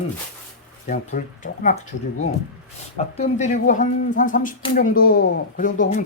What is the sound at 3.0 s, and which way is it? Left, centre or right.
Speech, left.